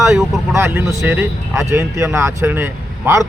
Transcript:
ಯುವಕರು ಕೂಡ ಅಲ್ಲಿನೂ ಸೇರಿ ಆ ಜಯಂತಿಯನ್ನು ಆಚರಣೆ ಮಾಡ್ತಾರೆ.